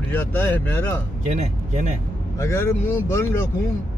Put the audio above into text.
जाता है मेरा। Gene, gene. अगर मुंह बंद रखूं।